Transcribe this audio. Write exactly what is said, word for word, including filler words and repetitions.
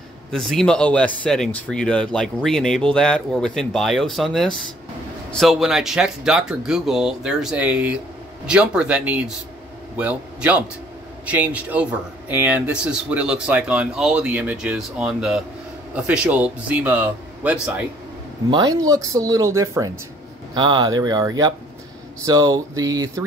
The ZimaOS settings for you to like re-enable that or within BIOS on this. So when I checked Doctor Google, there's a jumper that needs, well, jumped, changed over. And this is what it looks like on all of the images on the official Zima website. Mine looks a little different. Ah, there we are. Yep. So the three